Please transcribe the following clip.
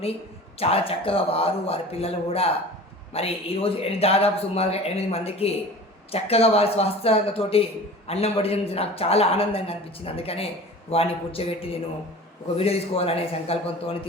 చాలా చక్కగా వారు వారి పిల్లలు కూడా మరి ఈరోజు దాదాపు సుమారుగా 8 మందికి చక్కగా వారి స్వహస్తాలతోటి అన్నం వడ్డించడం నాకు చాలా ఆనందంగా అనిపించింది. అందుకనే వారిని కూర్చోబెట్టి నేను ఒక వీడియో తీసుకోవాలనే సంకల్పంతో.